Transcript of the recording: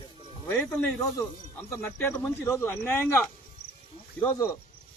రైతుల్ని ఈరోజు అంత నట్టేట ముంచి ఈరోజు అన్యాయంగా ఈరోజు.